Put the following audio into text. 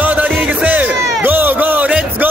ロドリゲス、 Go go let's go。